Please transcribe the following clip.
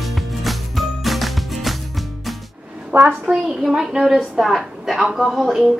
Lastly, you might notice that the alcohol ink